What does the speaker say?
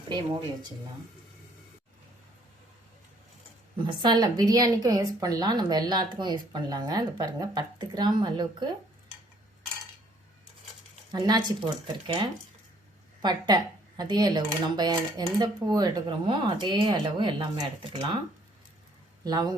அப்படியே மூடி வச்சிடலாம். மசாலா பிரியாணிக்கும் யூஸ் பண்ணலாம், நம்ம எல்லாத்துக்கும் யூஸ் பண்ணலாங்க. இது பாருங்கள், 10 கிராம் அளவுக்கு அன்னாச்சி போட்டிருக்கேன். பட்டை அதே அளவு, நம்ம எந்த பூ எடுக்கிறோமோ அதே அளவு எல்லாமே எடுத்துக்கலாம். லவங்கம்.